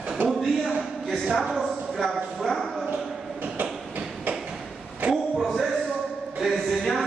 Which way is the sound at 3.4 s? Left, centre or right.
Right.